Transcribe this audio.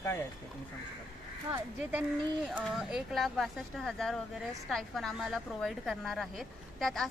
काय आहे ते तुम्ही सांगू शकाल? हां, जे त्यांनी 1,62,000 वगैरे स्टायफन आम्हाला प्रोव्हाइड करणार आहेत, त्यात.